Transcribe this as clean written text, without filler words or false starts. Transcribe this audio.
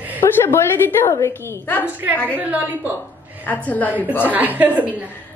অবশ্য বলে দিতে হবে কি? পুরস্কার একটা ললিপপ। আচ্ছা, ললিপপ। বিসমিল্লাহ।